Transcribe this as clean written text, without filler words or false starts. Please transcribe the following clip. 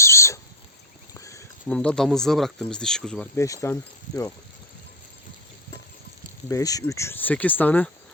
Bunda damızlığa bıraktığımız dişi kuzu var. 5 tane yok. 5, 3, 8 tane.